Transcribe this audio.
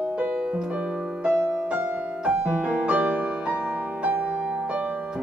(no speech)